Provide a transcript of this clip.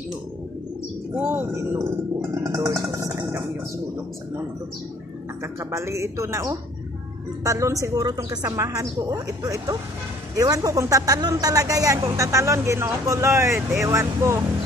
Ginoo ko, Ginoo ko, Lord, saan kami yung sulok sa mundo. Nakakabali ito na oh. Talon siguro tong kasamahan ko oh. Ito. Ewan ko kung tatalon talaga yan. Kung tatalon, Ginoo ko Lord. Ewan ko.